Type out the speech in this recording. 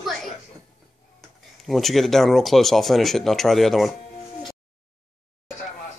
Once you get it down real close, I'll finish it and I'll try the other one.